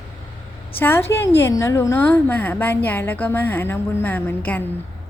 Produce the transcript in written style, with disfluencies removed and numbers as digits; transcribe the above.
เช้าเที่ยงเย็นนะลูกเนาะมาหาบ้านยายแล้วก็มาหาน้องบุญมาเหมือนกัน